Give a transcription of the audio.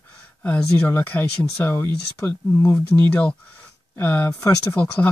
zero location. So you just move the needle first of all.